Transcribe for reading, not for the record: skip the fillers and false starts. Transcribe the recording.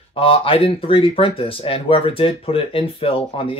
I didn't 3D print this, and whoever did put an infill on the